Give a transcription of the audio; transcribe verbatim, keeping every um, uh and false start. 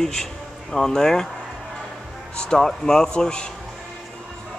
On there. Stock mufflers.